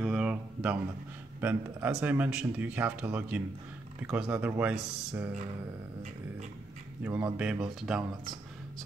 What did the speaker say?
Download. But as I mentioned, you have to log in, because otherwise you will not be able to download. So